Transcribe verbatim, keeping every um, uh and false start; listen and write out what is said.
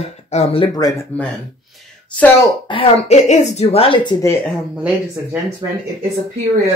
Um, Libran man. So um, it is duality, there, um, ladies and gentlemen. It is a period.